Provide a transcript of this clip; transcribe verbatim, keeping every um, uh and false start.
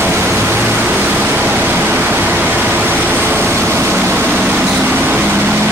(no speech)